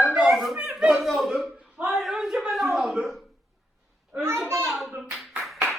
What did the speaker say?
Ben de aldım. Ben de aldım. Hayır, önce ben aldım. Kim aldı? Önce ben aldım.